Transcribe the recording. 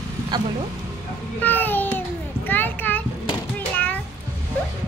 अब बोलो।